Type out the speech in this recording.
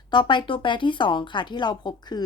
ต่อไปตัวแปรที่ 2 ค่ะที่เราพบคือ